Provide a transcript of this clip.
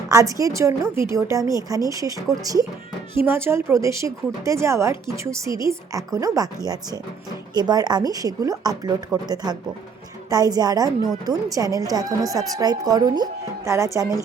আজকের জন্য ভিডিওটা আমি এখানেই শেষ করছি। হিমাচল প্রদেশে ঘুরতে যাওয়ার কিছু সিরিজ এখনও বাকি আছে, এবার আমি সেগুলো আপলোড করতে থাকব। তাই যারা নতুন চ্যানেলটা এখনও সাবস্ক্রাইব করোনি তারা চ্যানেল।